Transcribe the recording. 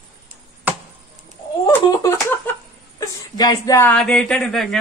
Guys, ആദ്യമായിട്ടാണ് ഇത്.